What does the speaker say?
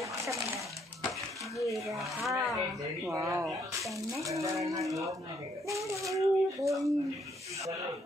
ये रहा। वाओ।